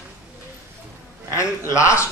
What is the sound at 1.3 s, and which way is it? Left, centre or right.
Speech, left.